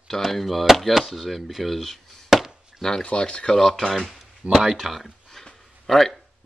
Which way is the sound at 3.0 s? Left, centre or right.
Left.